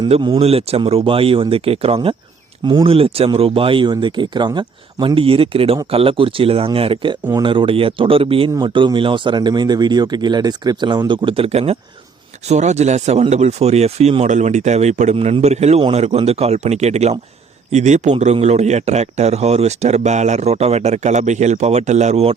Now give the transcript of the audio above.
வந்து 3 லட்சம் ரூபாய் வந்து கேட்குறாங்க. 3 லட்சம் ரூபாய் வந்து கேட்குறாங்க. வண்டி இருக்கிற இடம் கள்ளக்குறிச்சியில் தாங்க இருக்குது. ஓனருடைய தொடர்பு எண் மற்றும் விலாசம் ரெண்டுமே இந்த வீடியோக்கு கீழே டிஸ்கிரிப்ஷனில் வந்து கொடுத்துருக்காங்க. ஸ்வராஜில் 744 FE model வண்டி தேவைப்படும் நண்பர்கள் ஓனருக்கு வந்து கால் பண்ணி கேட்டுக்கலாம். இதே போன்று உங்களுடைய tractor, harvester, baler, rotavator, கலப்பைகள், power tiller,